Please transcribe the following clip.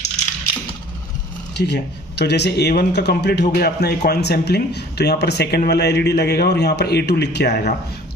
ठीक है, तो जैसे A1 का कंप्लीट हो गया अपना एक कॉइन सैम्पलिंग, तो यहाँ पर सेकंड वाला LED लगेगा और यहाँ पर A2 लिख के आएगा।